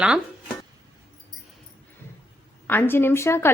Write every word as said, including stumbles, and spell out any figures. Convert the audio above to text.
அஞ்சு நிமிஷம்.